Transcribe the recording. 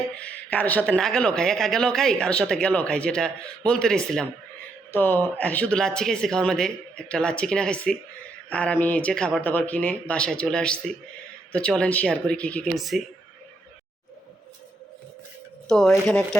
কারোর সাথে না গেলেও খাই, একা গেলেও খাই, কারোর সাথে গেলেও খাই, যেটা বলতে নিয়েছিলাম। তো শুধু লাচ্ছি খাইছি, খাওয়ার মধ্যে একটা লাচ্ছি কিনা খাইছি। আর আমি যে খাবার দাবার কিনে বাসায় চলে আসছি। তো চলেন শেয়ার করি কী কী কিনছি। তো এখানে একটা।